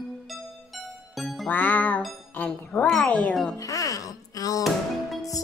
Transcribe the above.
Wow, and who are you? Hi, I am.